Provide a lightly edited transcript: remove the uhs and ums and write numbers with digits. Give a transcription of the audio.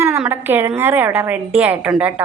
അങ്ങനെ നമ്മുടെ കിഴങ്ങറി അവിടെ റെഡി ആയിട്ടുണ്ട് കേട്ടോ.